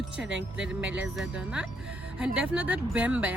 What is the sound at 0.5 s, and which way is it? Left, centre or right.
Speech, centre.